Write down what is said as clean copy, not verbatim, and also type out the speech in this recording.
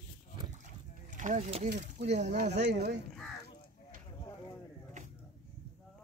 یا ډېر ښکلي انار ځای دی.